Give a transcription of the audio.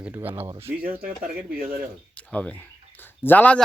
বাকিটুকু আল্লাহ ভরসা। 20,000 টাকা টার্গেট, 20,000 হবে। হবে। জ্বালা।